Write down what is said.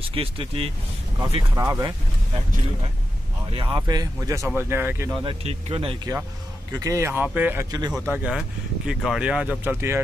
इसकी स्थिति काफ़ी ख़राब है एक्चुअली में। और यहाँ पे मुझे समझ नहीं आया कि इन्होंने ठीक क्यों नहीं किया, क्योंकि यहाँ पे एक्चुअली होता क्या है कि गाड़ियाँ जब चलती है।